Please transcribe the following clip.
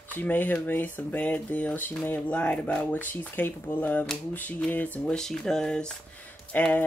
She may have made some bad deals. She may have lied about what she's capable of or who she is and what she does. And